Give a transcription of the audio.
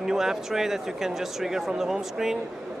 New app tray that you can just trigger from the home screen.